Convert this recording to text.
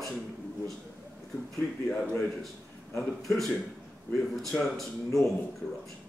Was completely outrageous. Under Putin, we have returned to normal corruption.